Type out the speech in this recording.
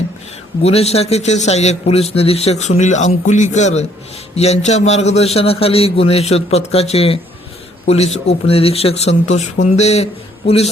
गुन्हे शाखेचे सहाय्यक पोलीस निरीक्षक सुनील अंकुलीकर यांच्या मार्गदर्शनाखाली गुन्हे शोध पथकाचे पोलीस उपनिरीक्षक संतोष फुंदे, पोलीस.